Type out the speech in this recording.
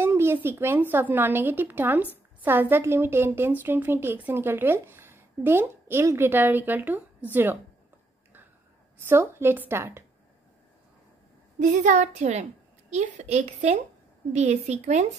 Be a sequence of non-negative terms such that limit n tends to infinity xn equal to L, then L greater or equal to 0. So let's start. This is our theorem. If xn be a sequence